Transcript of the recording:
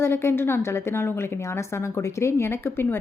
அதற்கென்று நான் ஜலத்தினால் உங்களுக்கு ஞானஸ்நானம் கொடுக்கிறேன். எனக்கு பின்.